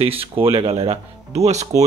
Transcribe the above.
Escolha, galera, duas cores.